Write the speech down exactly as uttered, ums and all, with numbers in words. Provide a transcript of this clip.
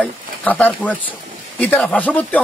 কাতার, Kuwait, ইতারা পার্শ্ববর্তী।